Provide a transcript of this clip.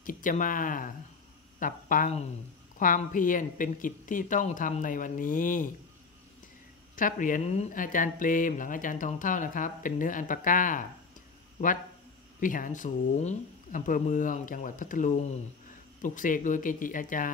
กิจมา ตับปัง ความเพียรเป็นกิจที่ต้องทำในวันนี้ ครับเหรียญอาจารย์เปรมหลังอาจารย์ทองเท่านะครับ เป็นเนื้ออัลปาก้า วัดวิหารสูงอำเภอเมืองจังหวัดพัทลุง ปลุกเสกโดยเกจิอาจารย์